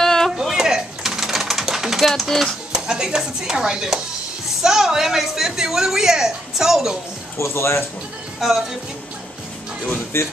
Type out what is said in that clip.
Where we at? You got this. I think that's a 10 right there. So that makes 50. What are we at total? What was the last one? 50. It was a 50.